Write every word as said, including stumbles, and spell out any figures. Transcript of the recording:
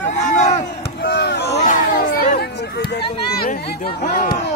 Video.